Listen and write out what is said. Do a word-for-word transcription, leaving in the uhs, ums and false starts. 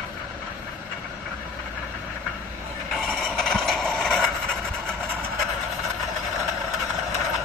(no speech)